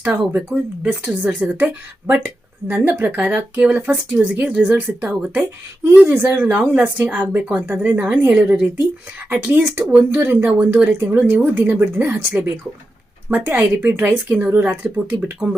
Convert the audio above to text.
ಹೋಗಬೇಕು, best result ಸಿಗುತ್ತೆ. But ನನ್ನ ಪ್ರಕಾರ ಕೇವಲ ಫಸ್ಟ್ ಯೂಸ್ಗೆ ರಿಸಲ್ಟ್ ಸಿಗ್ತಾ ಹೋಗುತ್ತೆ. ಈ result long lasting ಆಗಬೇಕು ಅಂತಂದರೆ ನಾನು ಹೇಳಿರೋ ರೀತಿ ಅಟ್ಲೀಸ್ಟ್ 1ರಿಂದ 1.5 ತಿಂಗಳು ನೀವು ದಿನ ಬಿಟ್ಟು ದಿನ ಹಚ್ಚಲೇಬೇಕು. ಮತ್ತು I repeat, dry skin ಅವರು ರಾತ್ರಿ ಪೂರ್ತಿ ಬಿಟ್ಕೊಂಡ್ಬಿಟ್ಟು.